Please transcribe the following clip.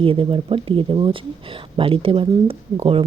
দিয়ে দেওয়ার পর দিয়ে দেবো হচ্ছে বাড়িতে বানানো গরম।